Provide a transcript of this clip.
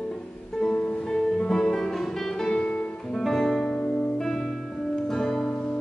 (no speech)